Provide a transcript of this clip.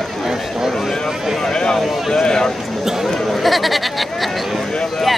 Our starter, like that guy, is in the back. Yeah.